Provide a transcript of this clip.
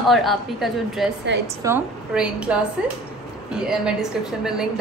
और आप ही का जो ड्रेस है it's from Rain Closet. ये मैं डिस्क्रिप्शन में लिंक।